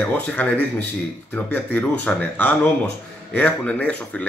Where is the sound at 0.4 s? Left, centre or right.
Left.